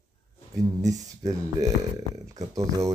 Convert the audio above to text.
بالنسبة لل 14.